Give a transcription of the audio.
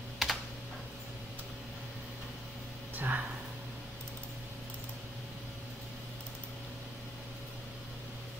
자.